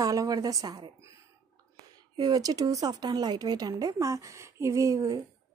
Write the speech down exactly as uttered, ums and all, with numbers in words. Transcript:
All over the sari. ఇవి వచ్చి too soft and light weight అండి. మా ఇవి.